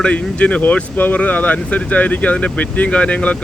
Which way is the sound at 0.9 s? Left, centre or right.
Left.